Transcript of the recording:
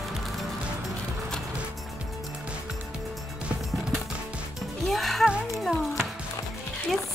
Ja, hallo. Ihr